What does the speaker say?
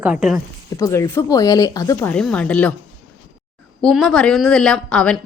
കാട്ടണം. ഇപ്പോൾ ഗൾഫ് പോയാലേ അത് പറയും വേണ്ടല്ലോ. ഉമ്മ പറയുന്നതെല്ലാം അവൻ.